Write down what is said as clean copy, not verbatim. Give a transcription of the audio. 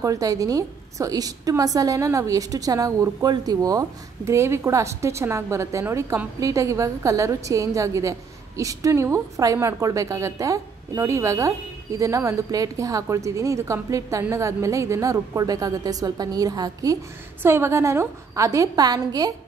ಹಾಕೊಳ್ತಾ ಇದ್ದೀನಿ. ಸೊ ಇಷ್ಟು ಮಸಾಲೆನ ನಾವು ಎಷ್ಟು ಚೆನ್ನಾಗಿ ಹುರ್ಕೊಳ್ತೀವೋ ಗ್ರೇವಿ ಕೂಡ ಅಷ್ಟೇ ಚೆನ್ನಾಗಿ ಬರುತ್ತೆ. ನೋಡಿ, ಕಂಪ್ಲೀಟಾಗಿ ಇವಾಗ ಕಲರು ಚೇಂಜ್ ಆಗಿದೆ. ಇಷ್ಟು ನೀವು ಫ್ರೈ ಮಾಡ್ಕೊಳ್ಬೇಕಾಗತ್ತೆ. ನೋಡಿ, ಇವಾಗ ಇದನ್ನು ಒಂದು ಪ್ಲೇಟ್ಗೆ ಹಾಕ್ಕೊಳ್ತಿದ್ದೀನಿ. ಇದು ಕಂಪ್ಲೀಟ್ ತಣ್ಣಗಾದ್ಮೇಲೆ ಇದನ್ನು ರುಬ್ಕೊಳ್ಬೇಕಾಗತ್ತೆ ಸ್ವಲ್ಪ ನೀರು ಹಾಕಿ. ಸೊ ಇವಾಗ ನಾನು ಅದೇ ಪ್ಯಾನ್ಗೆ